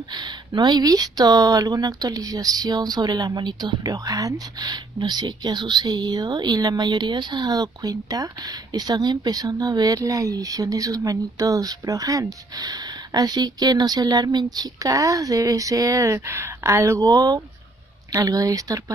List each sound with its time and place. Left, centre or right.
0.1 s a woman's voice: right
3.9 s speech: right